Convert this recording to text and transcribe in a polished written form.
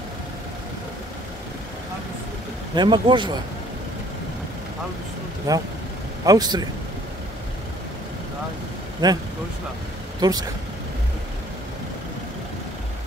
Nema gužva. Da. Austrija. Ne. Turska.